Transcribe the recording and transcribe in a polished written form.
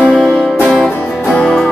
(no speech)